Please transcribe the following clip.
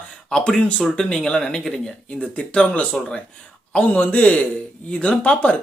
அப்படின்னு சொல்லிட்டு நீங்கள்லாம் நினைக்கிறீங்க. இந்த திட்டுறவங்களை சொல்கிறேன். அவங்க வந்து இதெல்லாம் பார்ப்பார்.